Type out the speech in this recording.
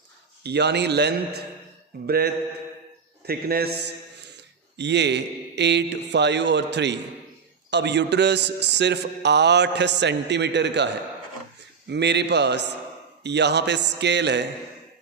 यानी length, breadth, thickness, ये 8, 5 और 3। अब यूट्रस सिर्फ 8 सेंटीमीटर का है। मेरे पास यहाँ पे स्केल है।